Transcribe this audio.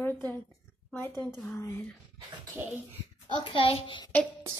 Your turn. My turn to hide. Okay. Okay. It's.